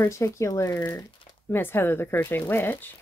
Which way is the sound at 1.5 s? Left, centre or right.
Left.